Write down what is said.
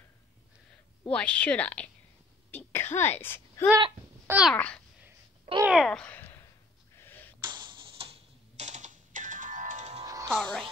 Why should I? Because. All right.